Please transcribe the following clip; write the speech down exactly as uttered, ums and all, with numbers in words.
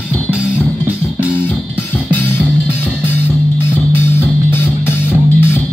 (no speech)